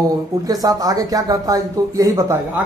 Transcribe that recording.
उनके साथ आगे क्या करता है तो यही बताएगा।